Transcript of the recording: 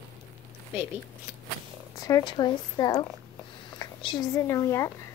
Maybe. It's her choice, though. She doesn't know yet.